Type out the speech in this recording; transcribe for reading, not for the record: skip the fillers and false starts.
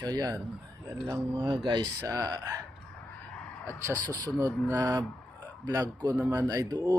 So yan lang mga guys. At sa susunod na vlog ko naman ay doon.